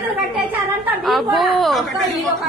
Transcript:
అబ్బో.